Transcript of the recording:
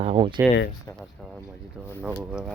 આવું છે સવાર સવારમાં, હજી તો 9.